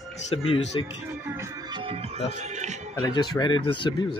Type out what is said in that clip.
Some music. And I just ran into some music.